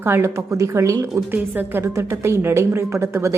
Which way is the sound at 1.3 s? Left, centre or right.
Right.